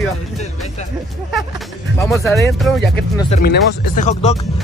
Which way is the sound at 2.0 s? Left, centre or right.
Centre.